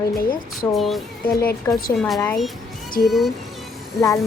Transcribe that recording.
લઈએ. સો તેલ એડ કરશું, એમાં રાઈ, જીરું, લાલ.